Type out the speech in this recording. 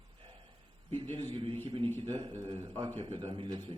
Bildiğiniz gibi 2002'de AKP'den milletvekili.